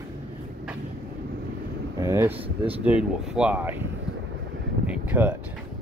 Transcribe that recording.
And this dude will fly and cut.